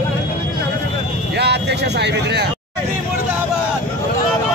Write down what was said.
या अध्यक्ष साहेब इकडे. मुर्दाबाद.